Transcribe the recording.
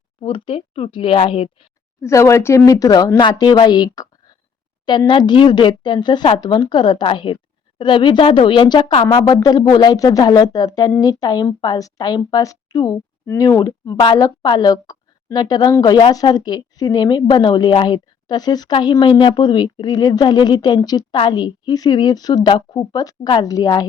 पुरते तुटले आहेत. जवळचे मित्र, नातेवाईक त्यांना धीर देत त्यांचं सांत्वन करत आहेत. रवी जाधव यांच्या कामाबद्दल बोलायचं झालं तर त्यांनी timepass, timepass 2, nude, बालक पालक, नटरंग यासारखे सिनेमे बनवले आहेत. तसेच काही महिन्यापूर्वी रिलीज झालेली त्यांची ताली ही सिरीजसुद्धा खूपच गाजली आहे.